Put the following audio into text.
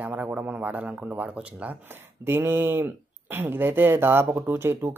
Camera కూడా మనం వాడాలనుకుంటే వాడుకోవచ్చు. ఇలా ఇదైతే దాదాపు ఒక 2